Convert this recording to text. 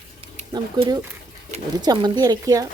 നമുക്കൊരു ചമ്മന്തി അരയ്ക്കുക.